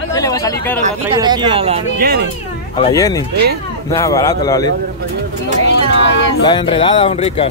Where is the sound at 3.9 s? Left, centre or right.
Centre.